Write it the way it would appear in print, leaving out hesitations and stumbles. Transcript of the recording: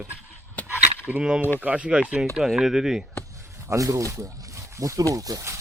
두릅나무가 가시가 있으니까 얘네들이 안 들어올 거야. 못 들어올 거야.